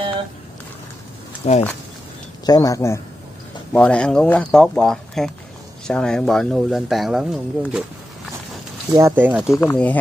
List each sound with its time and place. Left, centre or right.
1.4 s speech: left
2.4 s speech: centre
8.9 s speech: centre
9.5 s speech: centre